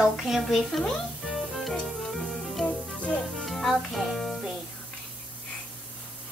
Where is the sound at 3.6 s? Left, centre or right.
Centre.